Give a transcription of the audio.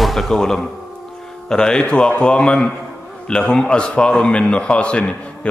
پورته کولم. رأیت اقواما لهم اظفار من نحاس.